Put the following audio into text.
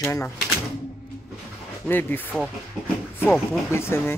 Join am. Maybe four. Four bun gbe sẹ mwẹ.